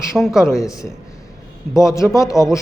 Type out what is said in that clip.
আশঙ্কা রয়েছে। বজ্রপাত।